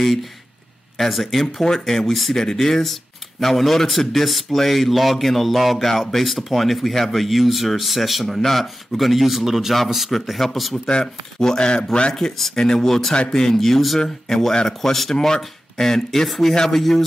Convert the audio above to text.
As an import, and we see that it is. Now, in order to display login or log out based upon if we have a user session or not, we're going to use a little JavaScript to help us with that. We'll add brackets, and then we'll type in user, and we'll add a question mark. And if we have a user,